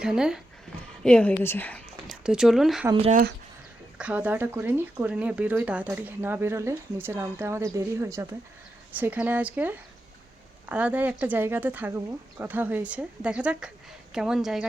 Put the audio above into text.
এখানে ইয়ে হয়ে গেছে। তো চলুন আমরা খাওয়া দাওয়াটা করে নিই, করে নিয়ে বেরোই তাড়াতাড়ি, না বেরোলে নিচে নামতে আমাদের দেরি হয়ে যাবে। সেখানে আজকে আলাদাই একটা জায়গাতে থাকবো, কথা হয়েছে, দেখা যাক কেমন জায়গা।